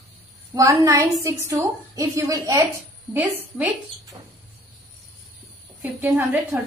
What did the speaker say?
1962, if you will add this with 1530.